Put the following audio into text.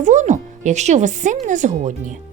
Червону, якщо ви з цим не згодні.